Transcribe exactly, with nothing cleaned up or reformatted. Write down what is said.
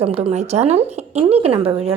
Welcome to my channel. இன்றைக்கி நம்ம video.